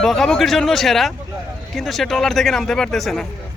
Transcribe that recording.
বকাবকির জন্য সেরা, কিন্তু সে ট্রলার থেকে নামতে পারতেছে না।